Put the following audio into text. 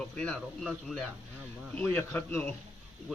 ઝોપડીના રોમનો શું લ્યા. હું એ ખતનું.